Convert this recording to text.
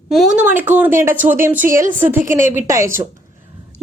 3 മണിക്കൂർ നീണ്ട ചോദ്യം ചെയ്യൽ സിദ്ദിഖിനെ വിട്ടയച്ചു.